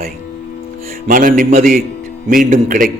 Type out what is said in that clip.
மன நிம்மதி மீண்டும் கிடைக்கும்.